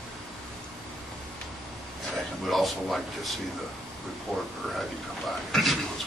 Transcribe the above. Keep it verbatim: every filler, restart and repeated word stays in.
And I would also like to see the report or have you come back and see what's